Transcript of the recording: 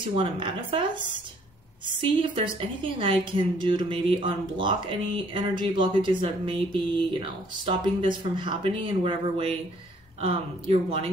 You want to manifest, see if there's anything I can do to maybe unblock any energy blockages that may be, you know, stopping this from happening in whatever way you're wanting.